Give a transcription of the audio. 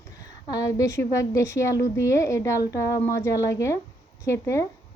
আর বেশিরভাগ দেশি আলু দিয়ে এই ডালটা মজা লাগে খেতে।